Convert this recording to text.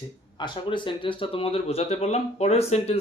আশা করি সেন্টেন্সটা তোমাদের বোঝাতে পারলাম। পরের সেন্টেন্স।